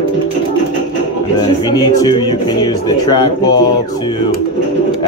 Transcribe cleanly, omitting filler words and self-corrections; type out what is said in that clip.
And then if you need to, you can use the trackball to